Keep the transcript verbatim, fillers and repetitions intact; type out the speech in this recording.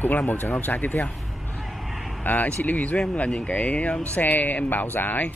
Cũng là màu trắng ngọc trai tiếp theo. À, anh chị lưu ý giúp em là những cái xe em báo giá ấy.